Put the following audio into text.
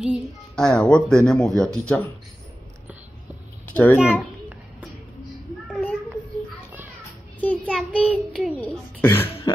Aya, what's the name of your teacher? Teacher wenyu? Teacher Beatrice.